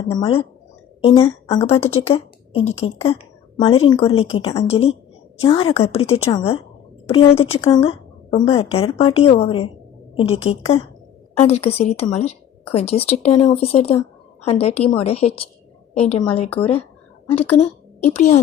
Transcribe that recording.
இருந்த மலர், என்ன அங்கே பார்த்துட்ருக்க என்று கேட்க, மலரின் குரலை கேட்ட அஞ்சலி, யாரக்கா இப்படி திட்டுறாங்க, இப்படி அழுதுட்ருக்காங்க, ரொம்ப டெரர் பார்ட்டியோ அவரு என்று கேட்க, அதற்கு சிரித்த மலர், கொஞ்சம் ஸ்ட்ரிக்டான ஆஃபீஸர் தான் அந்த டீமோட ஹெச் என்று மலர் கூற, அதுக்குன்னு இப்படியா?